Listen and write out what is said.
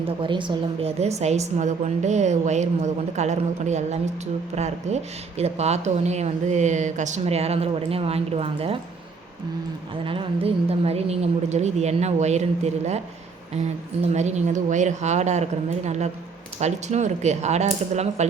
எந்த குறையும் சொல்ல முடியாது. சைஸ் முத கொண்டு, ஒயர் முத கொண்டு, கலர் முத கொண்டு எல்லாமே சூப்பராக இருக்குது. இதை பார்த்தோன்னே வந்து கஸ்டமர் யாராக இருந்தாலும் உடனே வாங்கிடுவாங்க. அதனால் வந்து இந்த மாதிரி நீங்கள் முடிஞ்சளவு, இது என்ன ஒயருன்னு தெரியல, இந்த மாதிரி நீங்கள் வந்து ஒயர் ஹார்டாக இருக்கிற மாதிரி நல்லா பளிச்சுனும் இருக்குது. ஹார்டாக இருக்கிறது இல்லாமல்.